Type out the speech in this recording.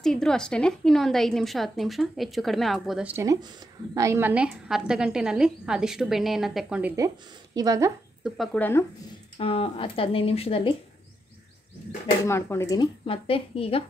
ಇದ್ದರೂ ಅಷ್ಟೇ, ಇನ್ನೊಂದು 5 ನಿಮಿಷ 10 ನಿಮಿಷ ಹೆಚ್ಚು ಕಡಿಮೆ ಆಗ್ಬೋದು ಅಷ್ಟೇ. ಈ ಮೊನ್ನೆ ಅರ್ಧ ಗಂಟೆಯಲ್ಲಿ ಆದಿಷ್ಟು ಬೆಣ್ಣೆಯನ್ನು ತೆಕ್ಕೊಂಡಿದ್ದೆ. ಇವಾಗ ತುಪ್ಪ ಕೂಡ 10-15 ನಿಮಿಷದಲ್ಲಿ ರೆಡಿ ಮಾಡ್ಕೊಂಡಿದ್ದೀನಿ. ಮತ್ತು ಈಗ.